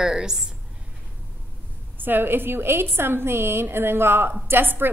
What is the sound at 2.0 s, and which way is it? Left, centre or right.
A woman's voice, right.